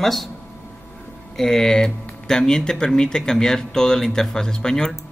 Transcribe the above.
Más, también te permite cambiar toda la interfaz a español.